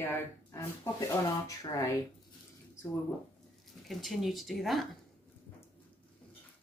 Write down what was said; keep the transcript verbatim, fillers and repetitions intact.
Go and pop it on our tray. So we will continue to do that.